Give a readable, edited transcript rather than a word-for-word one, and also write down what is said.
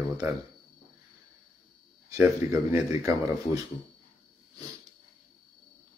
Boa tarde. Chefe de gabinete di Câmara Fusco.